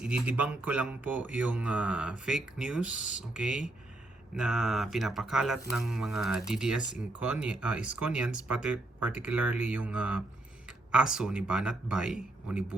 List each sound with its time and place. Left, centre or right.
0.0 s speech: centre